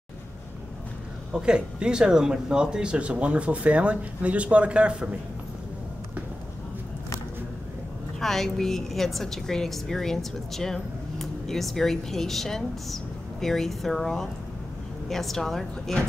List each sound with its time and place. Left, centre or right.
1.3 s speech: centre
8.2 s a woman's voice: centre